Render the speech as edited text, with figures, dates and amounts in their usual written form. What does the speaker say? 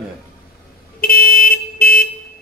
Nie.